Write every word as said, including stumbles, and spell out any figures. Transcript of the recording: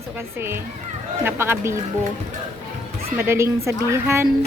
So kasi napakabibo. Mas madaling sabihan.